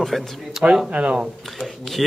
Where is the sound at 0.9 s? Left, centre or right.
Right.